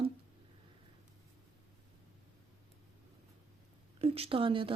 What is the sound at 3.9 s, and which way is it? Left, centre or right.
Speech, right.